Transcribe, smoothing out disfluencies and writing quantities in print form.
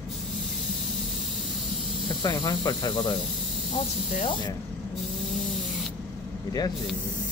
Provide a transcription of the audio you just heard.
책상에 화면빨 잘 받아요. 아, 진짜요? 네. 이래야지.